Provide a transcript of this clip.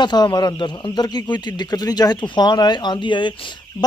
था हमारा अंदर, अंदर की कोई दिक्कत नहीं, चाहे तूफान आए, आंधी आए।